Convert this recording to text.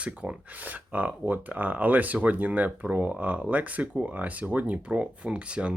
Лексикон. От, але сьогодні не про лексику, а сьогодні про функціонал.